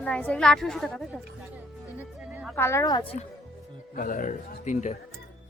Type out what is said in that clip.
Nice. এগুলো 1800 টাকা, তাই তো? কালারও আছে। কালার তিনটে।